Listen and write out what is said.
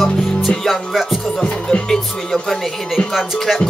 To young raps, cause I'm from the bits where you're gonna hear the guns clap.